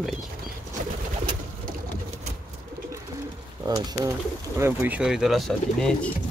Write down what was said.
Așa, avem puișorii de la satineți.